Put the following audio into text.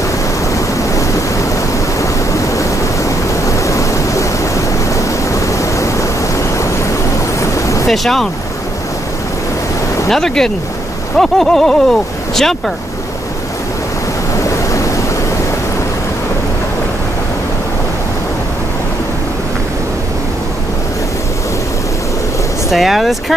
Fish on. Another good one. Oh, jumper. Stay out of this current.